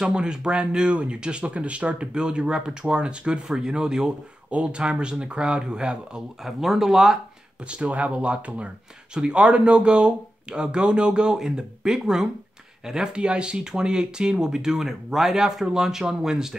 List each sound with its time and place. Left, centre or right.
0.0 s speech: centre
6.4 s speech: centre
7.6 s speech: right